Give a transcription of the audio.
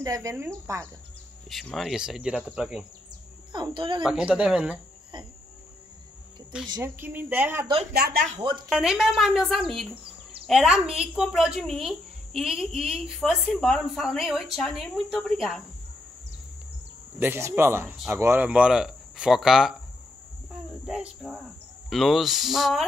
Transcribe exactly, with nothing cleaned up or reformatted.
Devendo, mas não paga. Vixe Maria, isso aí é direta pra quem? Não, não tô jogando. Pra quem tá devendo, né? É. Porque tem gente que me deve a doidada da roda. Que nem mais meus amigos. Era amigo, comprou de mim e, e foi-se embora. Não fala nem oi, tchau, nem muito obrigado. Deixa isso pra lá. Agora bora focar. Deixa pra lá. Nos... Uma hora.